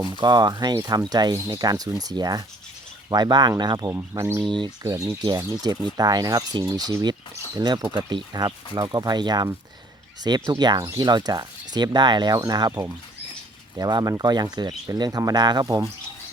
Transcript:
ผมก็ให้ทำใจในการสูญเสีย ไว้บ้างนะครับผมมันมีเกิดมีแก่มีเจ็บมีตายนะครับ สิ่งมีชีวิตเป็นเรื่องปกตินะครับ เราก็พยายาม save ทุกอย่างที่เราจะ save ได้แล้วนะครับผม แต่ว่ามันก็ยังเกิดเป็นเรื่องธรรมดาครับผม